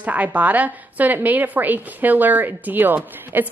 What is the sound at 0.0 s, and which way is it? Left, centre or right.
A woman's voice, centre.